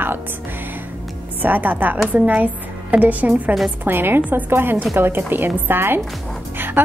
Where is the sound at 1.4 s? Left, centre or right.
Right.